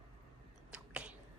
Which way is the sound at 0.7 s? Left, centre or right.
Centre.